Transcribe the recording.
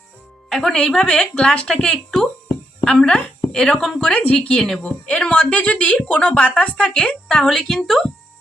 এখন এইভাবে গ্লাসটাকে একটু আমরা এরকম করে ঝিকিয়ে নেব। এর মধ্যে যদি কোনো বাতাস থাকে তাহলে কিন্তু